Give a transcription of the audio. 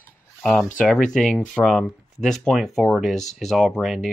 So everything from this point forward is all brand new.